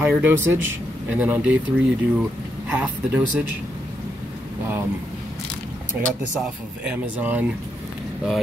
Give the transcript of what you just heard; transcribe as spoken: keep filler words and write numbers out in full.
Higher dosage, and then on day three you do half the dosage. Um, I got this off of Amazon. Uh,